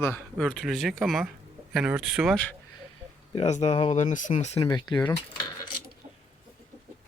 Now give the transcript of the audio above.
Da örtülecek ama yani örtüsü var. Biraz daha havaların ısınmasını bekliyorum.